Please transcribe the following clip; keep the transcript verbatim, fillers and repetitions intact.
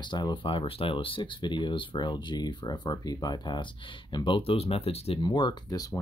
Stylo five or Stylo six videos for L G for F R P bypass, and both those methods didn't work. This one